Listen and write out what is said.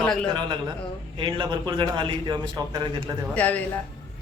लागलं. करावं लागलं. हो. एंडला भरपूर जण आली तेव्हा मी स्टॉप करायला घेतलं तेव्हा. त्यावेळेला.